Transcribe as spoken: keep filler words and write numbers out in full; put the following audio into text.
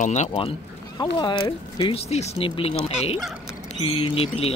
On that one. Hello, who's this nibbling on me? You nibbling.